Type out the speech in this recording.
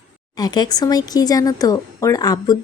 এক এক সময় কি জানো তো, ওর আব্বুর।